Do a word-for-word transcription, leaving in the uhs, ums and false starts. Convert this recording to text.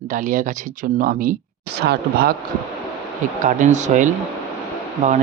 Dahlia গাছের জন্য আমি ষাট ভাগ এই গার্ডেন সয়েল বাগানের।